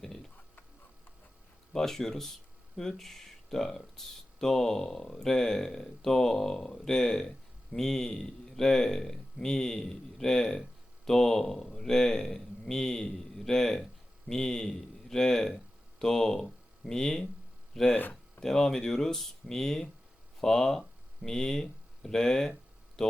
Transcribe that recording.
Deneyelim. Başlıyoruz. 3, 4. Do, re, do, re, mi, re, mi, re, do, re, mi, re, mi, re, do, mi, re. Devam ediyoruz. Mi, fa, mi, re, do.